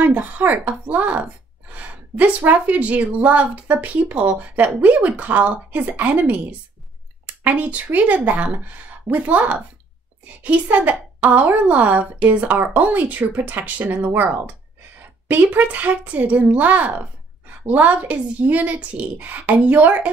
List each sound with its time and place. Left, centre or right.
0.0 s a woman's voice: right
15.5 s a woman's voice: right